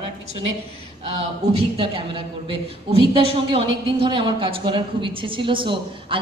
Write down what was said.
পিছনে অভিকদা ক্যামেরা করবে। অভিকদার সঙ্গে অনেক দিন ধরে আমার কাজ করার খুব ইচ্ছে ছিল, সো।